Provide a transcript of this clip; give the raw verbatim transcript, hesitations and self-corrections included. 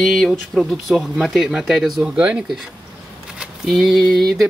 E outros produtos, matérias orgânicas. E